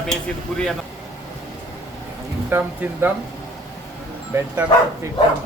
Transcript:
ಬೇಯಿಸಿದ ಕುರಿಯನ್ನು ಇಟ್ಟಂ ತಿಂದಂ ಬೆಟ್ಟಂ ಚಿಕ್ಕಂ.